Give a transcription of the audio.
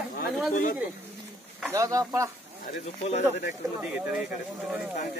आणि मला इकडे. जा जा पळा. अरे झोपवला ट्रॅक्टर मध्ये घेते इकडे.